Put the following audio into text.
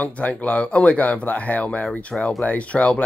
Tank Glow, and we're going for that Hail Mary Trailblaze.